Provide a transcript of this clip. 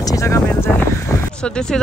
अच्छी जगह मिल जाए। So this is.